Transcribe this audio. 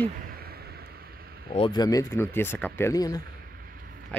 Obviamente que não tem essa capelinha, né?